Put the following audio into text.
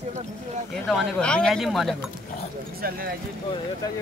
त्यही त भनेको, बिगाइदिउँ भनेको।